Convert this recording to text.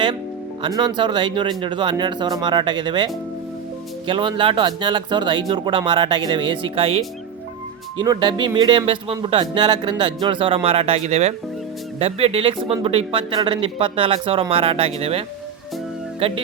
11,500ರಿಂದ ಹಿಡಿದು 12,000 ಮಾರಾಟ ಆಗಿದ್ದಾವೆ. ಕೆಲವೊಂದು ಲಾಟು 14,500 ಕೂಡ ಮಾರಾಟ ಆಗಿದ್ದಾವೆ ಎಸಿ ಕಾಯಿ. ಇನ್ನು ಡಬ್ಬಿ ಮೀಡಿಯಂ ಬೆಸ್ಟ್ ಬಂದ್ಬಿಟ್ಟು 14ರಿಂದ 17,000 ಮಾರಾಟ ಆಗಿದ್ದಾವೆ. ಡಬ್ಬಿ ಡಿಲೆಕ್ಸ್ ಬಂದ್ಬಿಟ್ಟು 22ರಿಂದ 24,000 ಮಾರಾಟ ಆಗಿದ್ದಾವೆ. ಕಡ್ಡಿ.